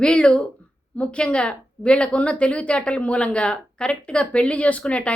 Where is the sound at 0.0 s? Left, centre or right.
Centre.